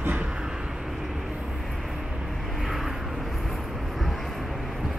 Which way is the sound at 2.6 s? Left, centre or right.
Centre.